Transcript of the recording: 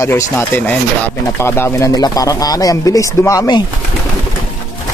Brothers natin. Ayan, grabe, napakadami na nila. Parang anay, ang bilis, dumami.